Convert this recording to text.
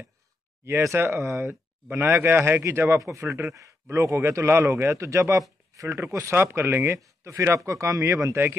ये ऐसा बनाया गया है कि जब आपको फ़िल्टर ब्लॉक हो गया तो लाल हो गया, तो जब आप फ़िल्टर को साफ़ कर लेंगे तो फिर आपका काम ये बनता है कि।